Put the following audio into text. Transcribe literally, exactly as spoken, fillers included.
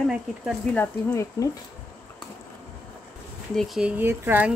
मैं किटकैट भी लाती हूँ, एक मिनट। देखिए ये ट्रायंगल।